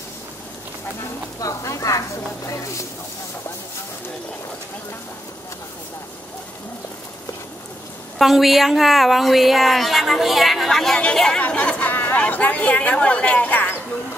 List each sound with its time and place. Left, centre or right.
1.4 s speech: left
8.2 s speech: centre
11.4 s speech: left